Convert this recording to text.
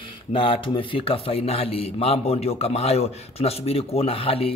Na tumefika fainali. Mambo ndio kama hayo, tunasubiri kuona hali.